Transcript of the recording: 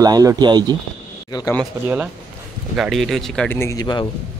ଲାଇନ୍ରେ ଠିଆ ହେଇଛି। କାମ ସରିଗଲା, ଗାଡ଼ି ଏଇଠି ଅଛି, ଗାଡ଼ି ନେଇକି ଯିବା ଆଉ।